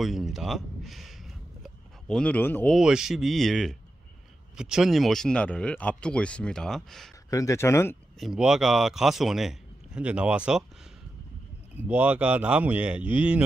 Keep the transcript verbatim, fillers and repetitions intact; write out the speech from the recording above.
입니다. 오늘은 오월 십이일 부처님 오신 날을 앞두고 있습니다. 그런데 저는 이 무화과 과수원에 현재 나와서 무화과 나무에 유인을